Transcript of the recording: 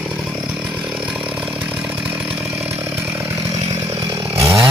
(no speech)